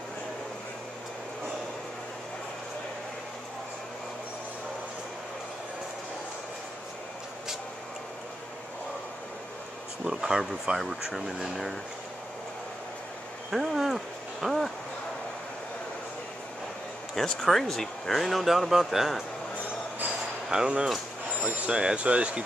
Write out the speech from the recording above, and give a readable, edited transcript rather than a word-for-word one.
There's a little carbon fiber trimming in there. Yeah, that's crazy. There ain't no doubt about that. I don't know. Like I say, that's why I just keep.